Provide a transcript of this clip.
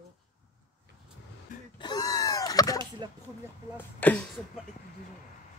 Les gars, là, c'est la première place. Ils sont pas les couilles des gens.